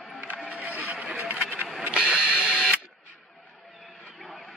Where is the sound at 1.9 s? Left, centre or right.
Right.